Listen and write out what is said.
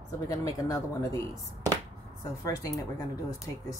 So we're going to make another one of these. So first thing that we're going to do is take this